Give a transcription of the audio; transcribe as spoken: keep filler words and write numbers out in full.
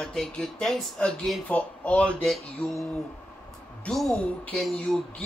Thank you. Thanks again for all that you do. Can you give